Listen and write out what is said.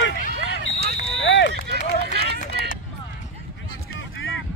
Hey!